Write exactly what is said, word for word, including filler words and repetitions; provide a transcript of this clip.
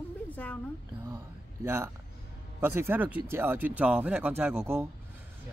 Không biết sao nữa. Rồi, dạ. Con xin phép được chuyện chuyện, chuyện trò với lại con trai của cô.